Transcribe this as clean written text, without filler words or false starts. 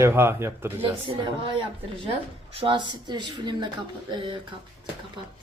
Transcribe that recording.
Levha yaptıracağız. Plexi levha yaptıracağız. Şu an streç filmle kapat.